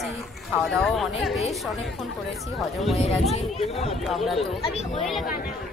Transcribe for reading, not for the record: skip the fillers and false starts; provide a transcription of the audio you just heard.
খাওয়া দাওয়াও অনেক বেশ অনেকক্ষণ করেছি, হজম হয়ে গেছে। তো আমরা তো।